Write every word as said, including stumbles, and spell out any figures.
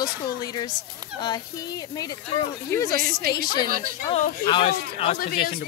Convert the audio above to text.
School leaders. Uh, he made it through. He was a station. Oh, he held I was, I was Olivia's positioned.